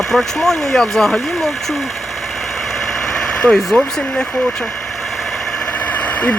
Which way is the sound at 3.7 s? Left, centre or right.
Left.